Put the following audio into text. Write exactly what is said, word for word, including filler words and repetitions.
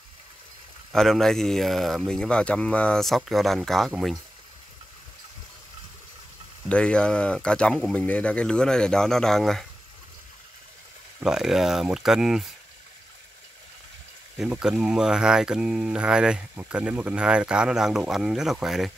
À, hôm nay thì mình vào chăm sóc cho đàn cá của mình. Đây cá chấm của mình đây là cái lứa này đó, nó đang loại một cân đến một cân hai, cân hai đây, một cân đến một cân hai, cá nó đang độ ăn rất là khỏe đây.